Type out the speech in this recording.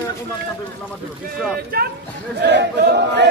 একো মাত নামাতিব। বিশ্ৰাম।